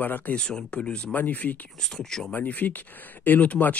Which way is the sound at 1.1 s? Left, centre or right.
Left.